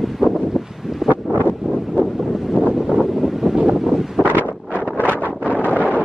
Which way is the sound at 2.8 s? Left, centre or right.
Centre.